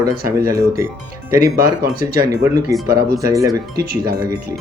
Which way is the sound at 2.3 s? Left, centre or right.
Centre.